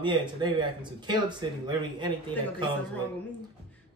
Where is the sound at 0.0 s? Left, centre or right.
Centre.